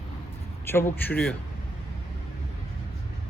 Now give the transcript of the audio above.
Çabuk çürüyor.